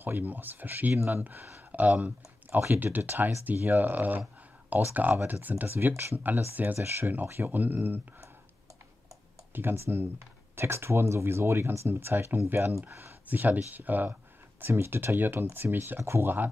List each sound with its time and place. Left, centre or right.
0.0 s speech: right
6.8 s speech: right
9.5 s speech: right
13.3 s speech: right
14.6 s speech: right
16.0 s speech: right